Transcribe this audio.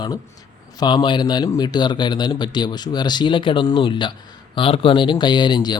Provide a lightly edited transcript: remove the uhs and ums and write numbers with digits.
Farm ആയിരുന്നാലും വീട്ടുകാർക്കായിരുന്നാലും പറ്റിയ പശു. വേറെ ശീലക്കേടൊന്നുമില്ല. ആർക്ക് വേണേലും കൈകാര്യം ചെയ്യാം.